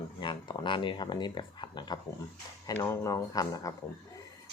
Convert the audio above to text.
งานต่อหน้านี้ครับ อันนี้แบบหัดนะครับผมให้น้องๆทำนะครับผม